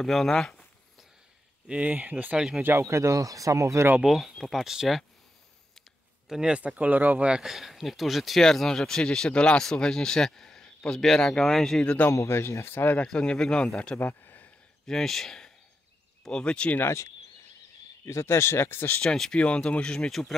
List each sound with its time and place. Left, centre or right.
0.0 s speech: centre
1.7 s speech: centre
2.3 s speech: centre
2.6 s speech: right
4.0 s speech: centre
6.2 s speech: centre
7.4 s speech: centre
11.8 s speech: centre
12.1 s speech: left
13.0 s speech: centre
13.9 s a sound: left
14.9 s speech: centre
18.0 s speech: left
19.0 s speech: centre